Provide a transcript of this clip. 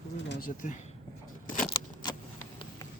Вилазити.